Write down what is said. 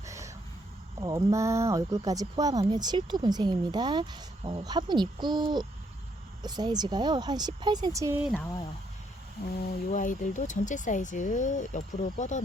엄마 얼굴까지 포함하면 7두 군생입니다. 화분 입구 사이즈가요, 한 18cm 나와요. 요 아이들도 전체 사이즈 옆으로 뻗어.